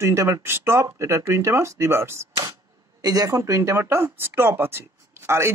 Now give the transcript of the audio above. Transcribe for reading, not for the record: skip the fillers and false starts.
Twin timer stop, এটা twin timer reverse. এই যে এখন টুইন টাইমারটা স্টপ আছে। আর এই